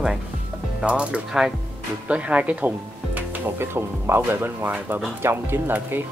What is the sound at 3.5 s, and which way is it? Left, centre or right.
Speech, right.